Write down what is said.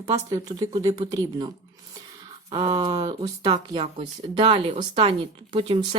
Попасти туди, куди потрібно. Ось так якось. Далі, останній, потім все.